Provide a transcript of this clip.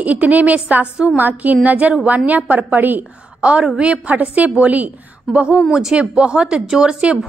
इतने में सासू माँ की नजर वान्या पर पड़ी और वे फट से बोली, बहू मुझे बहुत जोर से।